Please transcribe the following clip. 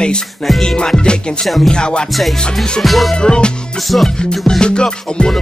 Face. Now eat my dick and tell me how I taste. I need some work, girl. What's up? Can we hook up? I wanna.